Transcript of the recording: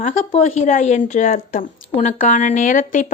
போகிறாய் என்று அர்த்தம். உனக்கான நேரத்தை.